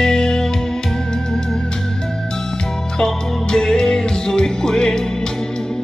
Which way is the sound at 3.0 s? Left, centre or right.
Left.